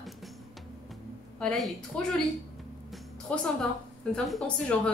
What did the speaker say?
Voilà, il est trop joli, trop sympa. Ça me fait un peu penser genre